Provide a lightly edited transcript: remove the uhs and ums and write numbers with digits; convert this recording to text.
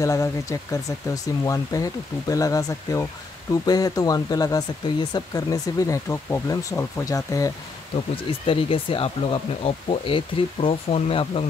लगा के चेक कर सकते हो। सिम 1 पे है तो 2 पे लगा सकते हो, 2 पे है तो 1 पे लगा सकते हो। ये सब करने से भी network problem solve हो जाते हैं। तो कुछ इस तरीके से आप लोग अपने Oppo A3 Pro phone में आप लोग।